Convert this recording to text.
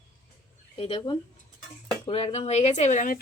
এই দেখুন পুরো একদম হয়ে গেছে। এবার আমি।